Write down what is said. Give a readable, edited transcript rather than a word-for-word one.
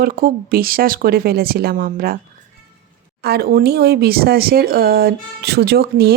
খুব বিশ্বাস করে ফেলেছিলাম আমরা। আর উনি ওই বিশ্বাসের সুযোগ নিয়ে।